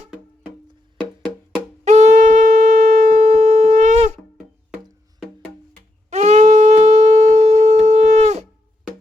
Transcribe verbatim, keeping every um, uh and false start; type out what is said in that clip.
(no speech)